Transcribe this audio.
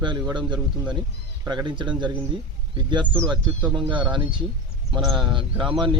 రూపాయలు ఇవ్వడం జరుగుతుందని ప్రకటించడం జరిగింది. విద్యార్థులు అత్యుత్తమంగా రాణించి మన గ్రామాన్ని.